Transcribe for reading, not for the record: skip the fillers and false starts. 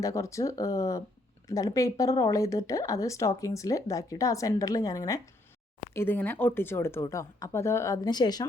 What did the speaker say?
കുറച്ച് എന്താണ് paper roll ചെയ്തിട്ട് അത് സ്റ്റോക്കിങ്സിൽ ഇതാക്കിയിട്ട് ആ സെൻറ്ററിൽ ഞാനിങ്ങനെ ഇതിങ്ങനെ ഒട്ടിച്ചു കൊടുത്തു കേട്ടോ. അപ്പോൾ അതിന് ശേഷം.